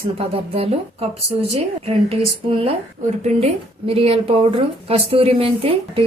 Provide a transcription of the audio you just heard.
పదార్థాలు: cup suji, 2 tea స్పూన్ల ఉరిపిండి, మిరియాల పౌడరు, కస్తూరి మెంతి, టీ